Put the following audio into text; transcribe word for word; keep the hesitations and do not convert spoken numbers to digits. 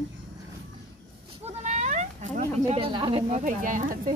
अरे हमें डर लागत बा भैया यहाँ से।